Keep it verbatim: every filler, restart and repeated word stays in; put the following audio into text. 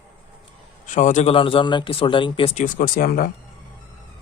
সহজে গলানোর জন্য একটি soldering paste use করছি আমরা।